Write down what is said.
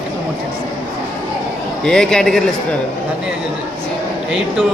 Promote చేస్తాం. ఏ కేటగిరీలు ఇస్తున్నారు? అన్నీ 8 టు.